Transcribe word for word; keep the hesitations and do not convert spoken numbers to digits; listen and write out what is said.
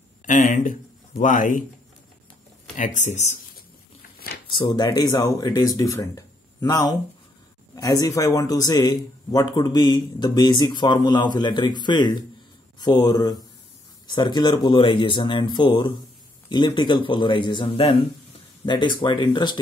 and y axis. So that is how it is different. Now, as if I want to say what could be the basic formula of electric field for circular polarization and for elliptical polarization, then that is quite interesting.